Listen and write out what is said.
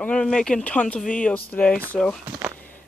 I'm gonna be making tons of videos today, so.